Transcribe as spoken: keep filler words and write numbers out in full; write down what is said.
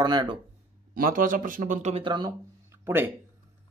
टॉर्नॅडो. महत्त्वाचा प्रश्न बनतो मित्रांनो. पुढे.